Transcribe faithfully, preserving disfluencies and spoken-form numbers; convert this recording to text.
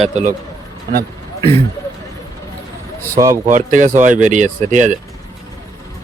এত লোক, মানে সব ঘর থেকে সবাই বেরিয়ে এসছে, ঠিক আছে।